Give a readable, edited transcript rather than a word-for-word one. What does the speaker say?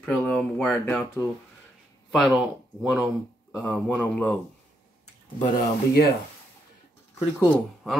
Parallel. I'm wired down to final 1 ohm load. But yeah, pretty cool. I